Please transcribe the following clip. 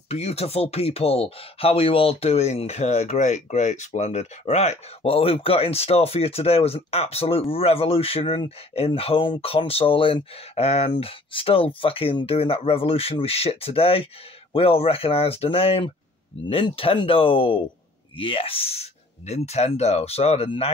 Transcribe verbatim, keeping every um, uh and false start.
Beautiful people, how are you all doing? Uh, great, great, splendid. Right, what we've got in store for you today was an absolute revolution in, in home consoling, and still fucking doing that revolutionary shit today. We all recognise the name, Nintendo. Yes, Nintendo. So the